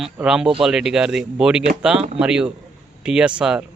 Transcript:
రాంభూపాల్ రెడ్డి గారిది బోడిగిత్త మరియు టిఎస్ఆర్.